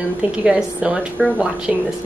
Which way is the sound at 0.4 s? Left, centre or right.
Centre.